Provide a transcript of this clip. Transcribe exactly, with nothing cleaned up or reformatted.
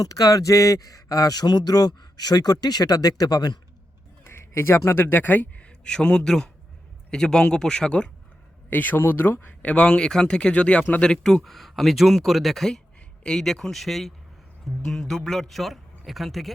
চমৎকার যে সমুদ্র সৈকতটি সেটা দেখতে পাবেন। এই যে আপনাদের দেখাই সমুদ্র, এই যে বঙ্গোপসাগর, এই সমুদ্র। এবং এখান থেকে যদি আপনাদের একটু আমি জুম করে দেখাই, এই দেখুন সেই দুবলার চর এখান থেকে।